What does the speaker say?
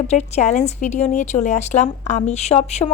Favourite challenge video নিয়ে চলে আসলাম। আমি সব সময়।